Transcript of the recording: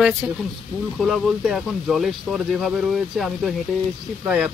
রয়েছে? দেখুন, স্কুল খোলা বলতে এখন জলের স্তর যেভাবে রয়েছে, আমি তো হেঁটে এসেছি প্রায়।